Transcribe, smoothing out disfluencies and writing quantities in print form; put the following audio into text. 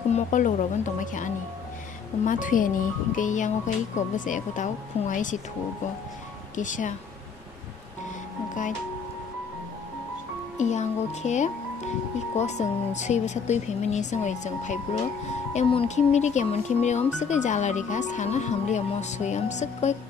Mokol rok robon tongbaikha ani. Ma thuyani hwnkhe yango khe iko bwsai eko tabuk phung ai se thuo bo kisa. Hwnkhe yango khe iko chwng swi bwsa twi phaimani chwng bai chwng phaiphuru emon khe mirik, emon khe mirik, omswk khe jala rikha sana hamliya mo swi omswk khe.